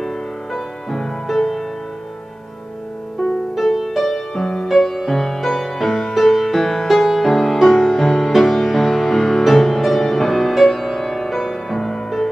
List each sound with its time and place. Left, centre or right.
0.0 s music: centre
3.5 s music: centre